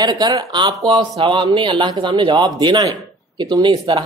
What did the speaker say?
कर आपको सामने अल्लाह के सामने जवाब देना है कि तुमने इस तरह।